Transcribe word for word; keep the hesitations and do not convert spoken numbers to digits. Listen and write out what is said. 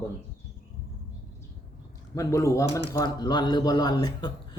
เบิ่ง มันบ่รู้ว่ามันทอนร่อนหรือบ่ร่อนแล้ว